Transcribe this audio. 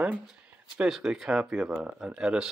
It's basically a copy of an Edison.